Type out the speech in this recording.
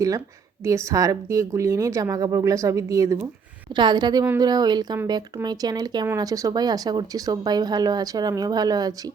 দিলাম, দিয়ে সার্ফ দিয়ে গুলিয়ে নিয়ে জামা কাপড়গুলো সবই দিয়ে দেবো। রাধে রাধে বন্ধুরা, welcome back to my channel. কেমন আছে সবাই? আশা করছি সবাই ভালো আছে আর আমিও ভালো আছি।